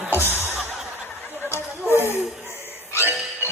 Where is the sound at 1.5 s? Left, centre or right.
Left.